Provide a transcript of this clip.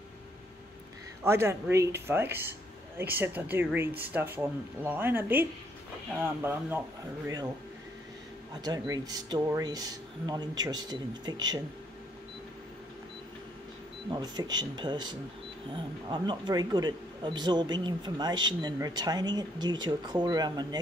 I don't read, folks, except I do read stuff online a bit, but I'm not a real... I don't read stories. I'm not interested in fiction. Not a fiction person. I'm not very good at absorbing information and retaining it due to a cord around my neck.